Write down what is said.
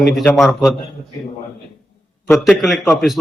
समितीच्या मार्फत प्रत्येक कलेक्टर ऑफिसला.